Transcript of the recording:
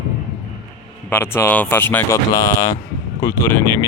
Bardzo ważnego dla kultury niemieckiej.